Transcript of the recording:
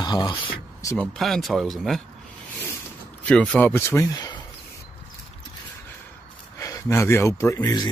Half. Some pantiles in there. Few and far between. Now the old brick museum.